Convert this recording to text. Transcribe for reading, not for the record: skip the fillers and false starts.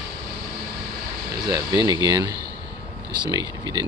There's that VIN again, just to make if you didn't.